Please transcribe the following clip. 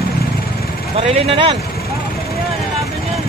Barilin na nan.